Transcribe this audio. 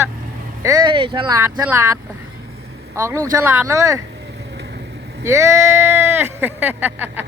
เอ้ยฉลาดฉลาด ออกลูกฉลาดแล้วเว้ย เย้